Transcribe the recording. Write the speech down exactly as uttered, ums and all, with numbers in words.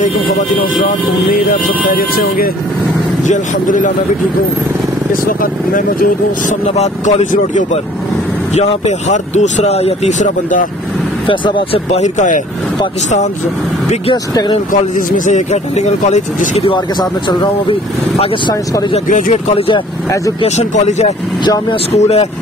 ख़वातीन हज़रात, उम्मीद है आप सब खैरियत से होंगे। जी अल्हम्दुलिल्लाह मैं भी ठीक हूँ। इस वक्त मैं मौजूद हूँ समनाबाद कॉलेज रोड के ऊपर। यहाँ पे हर दूसरा या तीसरा बंदा फैसलाबाद से बाहर का है। पाकिस्तान biggest technical colleges में से एक है टेक्निकल कॉलेज, जिसकी दीवार के साथ मैं चल रहा हूँ अभी। आगे साइंस कॉलेज है, ग्रेजुएट कॉलेज है, एजुकेशन कॉलेज है, जामिया स्कूल है।